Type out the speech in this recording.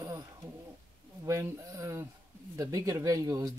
When the bigger values